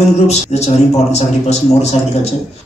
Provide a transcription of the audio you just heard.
Groups, that's very important, 70% more is agriculture.